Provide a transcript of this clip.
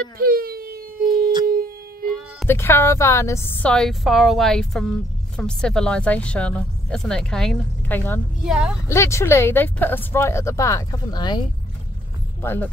The caravan is so far away from civilization, isn't it, Kane? Kaylan? Yeah. Literally, they've put us right at the back, haven't they? By look.